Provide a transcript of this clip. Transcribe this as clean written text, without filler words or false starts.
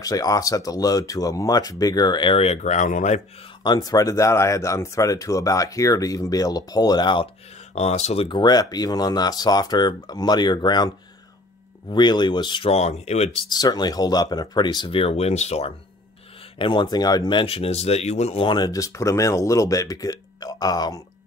Actually offset the load to a much bigger area of ground. When I unthreaded that, I had to unthread it to about here to even be able to pull it out. So the grip, even on that softer, muddier ground, really was strong. It would certainly hold up in a pretty severe windstorm. And one thing I would mention is that you wouldn't want to just put them in a little bit because